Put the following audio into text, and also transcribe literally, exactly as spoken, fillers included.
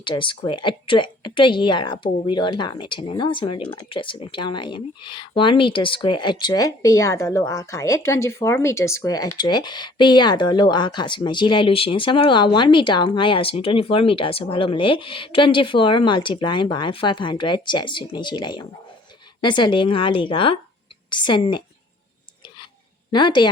Square အတွက်အတွက်ရေးရတာပိုပြီးတော့လှမယ်ထင်တယ်နော်ဆရာမတို့ဒီမှာအတွက်ဆိုပြီးပြောင်းလိုက်ရမယ်one meter square အတွက်ပေးရသောလုပ်အားခရဲ့twenty-four meter square အတွက်ပေးရသောလုပ်အားခဆိုမှရေးလိုက်လို့ရှိရင်ဆရာမတို့ကone meter ကိုငါးရာဆိုရင်twenty-four meter ဆိုဘာလို့မလဲtwenty-four multiply by five hundredကျပ်ဆိုပြီးရေးလိုက်ရုံနှစ်ဆယ့်လေး ငါးလေးကဆယ့်နှစ်နော်။